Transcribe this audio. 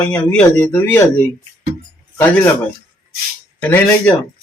અહીંયા વ્યા જઈ તો વ્યા જઈ. કાજીલાભાઈ, કે નહીં લઈ જાઓ?